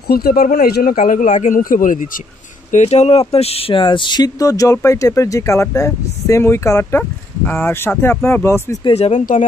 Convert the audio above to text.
খুলতে পারবো না, এই জন্য কালারগুলো আগে মুখে বলে দিচ্ছি। তো এটা হলো আপনার সিদ্ধ জলপাই টাইপের যে কালারটা, সেম ওই কালারটা, আর সাথে আপনারা ব্লাউজ পিস পেয়ে যাবেন। তো আমি